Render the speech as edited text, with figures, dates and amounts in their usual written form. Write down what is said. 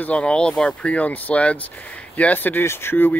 On all of our pre-owned sleds. Yes, it is true we